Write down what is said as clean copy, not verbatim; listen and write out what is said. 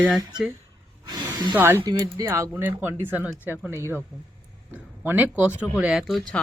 যাচ্ছে, কিন্তু আলটিমেটলি আগুনের কন্ডিশন হচ্ছে এখন এইরকম। অনেক কষ্ট করে এত।